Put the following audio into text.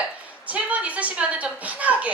질문 있으시면 좀 편하게.